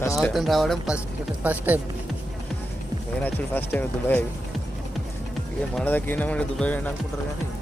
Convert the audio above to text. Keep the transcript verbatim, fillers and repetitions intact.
రావడం first first time. నేను వచ్చి ఫస్ట్ టైం దుబాయ్. ఇక మన దగ్గర దుబాయ్ అనుకుంటారు కానీ.